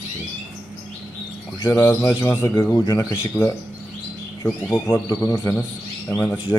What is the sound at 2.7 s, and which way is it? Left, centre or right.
Speech, left.